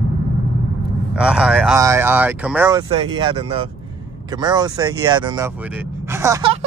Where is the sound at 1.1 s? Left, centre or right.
Centre.